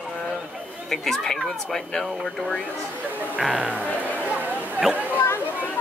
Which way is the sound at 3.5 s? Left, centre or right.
Right.